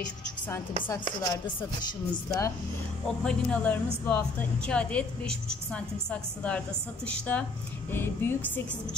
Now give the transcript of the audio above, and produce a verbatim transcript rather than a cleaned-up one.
beş buçuk santim saksılarda satışımızda. Opalinalarımız bu hafta iki adet beş buçuk santim saksılarda satışta. Ee, büyük sekiz buçuk.